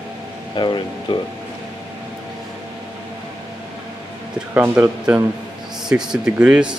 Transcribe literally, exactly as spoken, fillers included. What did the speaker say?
I already do it. three hundred sixty degrees.